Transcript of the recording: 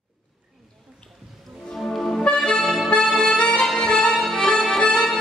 (no speech)